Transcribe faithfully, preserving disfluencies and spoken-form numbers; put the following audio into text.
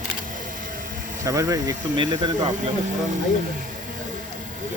शाबाश भाई, एक तो मेल लेता नहीं तो आप।